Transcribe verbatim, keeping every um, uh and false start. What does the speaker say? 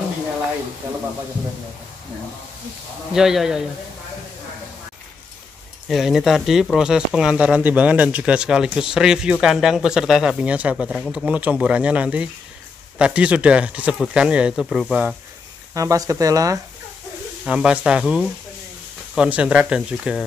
Dinyalain kalau papanya sudah di atas. Ya ya ya ya. Ya, ini tadi proses pengantaran timbangan dan juga sekaligus review kandang beserta sapinya, sahabat ternak. Untuk menu comborannya nanti tadi sudah disebutkan, yaitu berupa ampas ketela, ampas tahu, konsentrat dan juga.